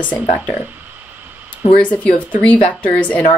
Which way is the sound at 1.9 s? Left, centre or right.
Centre.